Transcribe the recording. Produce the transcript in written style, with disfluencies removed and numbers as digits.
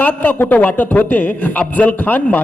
आता कुठं वाटत होते अफजल खान.